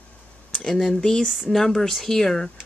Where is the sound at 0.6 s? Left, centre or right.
Centre.